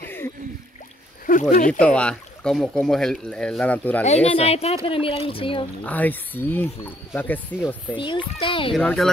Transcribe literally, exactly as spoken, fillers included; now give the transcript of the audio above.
Bonito va. Como, como es el, el, la naturaleza. Ey, nana, pasa para mirar el chillo. Ay, sí. La que sí, usted. Sí, usted. Igual que la